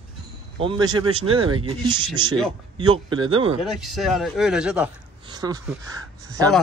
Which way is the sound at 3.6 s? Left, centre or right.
Centre.